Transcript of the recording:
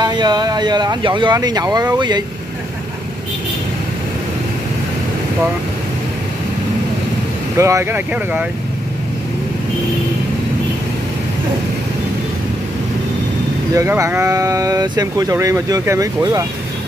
Giờ là anh dọn vô anh đi nhậu đó quý vị. Còn được rồi, cái này kéo được rồi. Giờ các bạn xem khui sầu riêng mà chưa kem miếng củi mà.